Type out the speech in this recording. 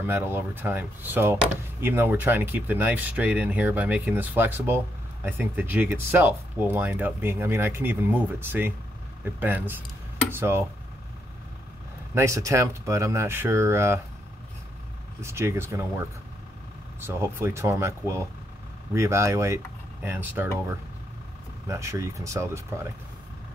Metal over time. So even though we're trying to keep the knife straight in here by making this flexible, I think the jig itself will wind up being, I mean, I can even move it, see? It bends. So nice attempt, but I'm not sure this jig is going to work. So hopefully Tormek will reevaluate and start over. Not sure you can sell this product.